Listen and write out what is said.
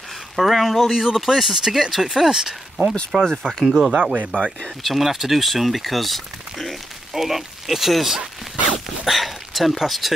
around all these other places to get to it first. I won't be surprised if I can go that way back, which I'm gonna have to do soon because, hold on, it is 10 past 2.